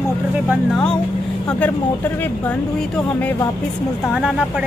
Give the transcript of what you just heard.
Motorway बंद ना हो। अगर मोटरवे बंद हुई तो हमें वापस मुल्तान आना पड़ेगा।